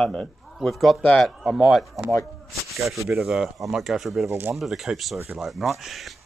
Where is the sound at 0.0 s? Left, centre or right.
Centre.